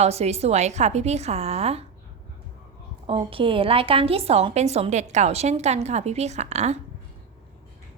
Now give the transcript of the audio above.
สวยๆค่ะพี่ๆขา โอเค รายการที่ 2 เป็นสมเด็จเก่าเช่นกันค่ะพี่ๆขา